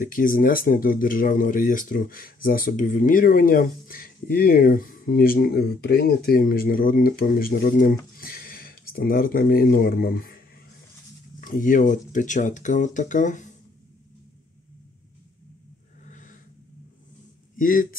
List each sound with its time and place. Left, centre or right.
0.0 s speech: left
11.4 s speech: left
16.1 s a sound: left
17.6 s speech: left